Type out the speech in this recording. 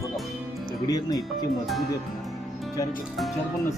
बघा, दगडी आहेत ना, इतके मजबूत आहेत ना, विचार विचार पण नसेल.